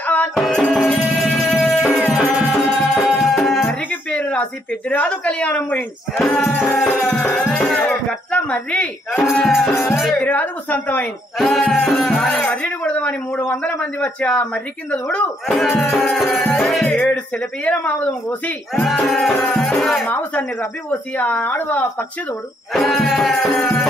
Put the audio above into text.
మర్రికి పేరు రాసి పెద్దిరాజు కళ్యాణం పోయింది. గట్ల మర్రి పెద్దిరాజుకు సొంతమైంది. కానీ మర్రిని కొడదామని 300 మంది వచ్చి ఆ మర్రి కింద చూడు 7 సెలపీర మాంసం కోసి ఆ మాంసాన్ని రబ్బి పోసి ఆనాడు ఆ పక్షి తోడు.